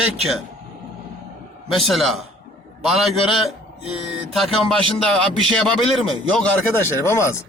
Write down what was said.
Tekke. Mesela bana göre takım başında bir şey yapabilir mi? Yok arkadaşlar, yapamaz.